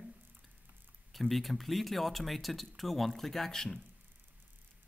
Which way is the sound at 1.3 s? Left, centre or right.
Centre.